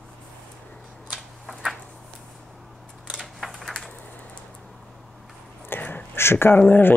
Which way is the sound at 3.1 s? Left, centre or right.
Centre.